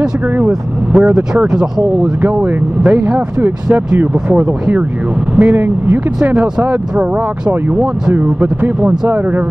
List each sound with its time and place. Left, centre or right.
0.0 s a man's voice: centre
8.1 s a man's voice: right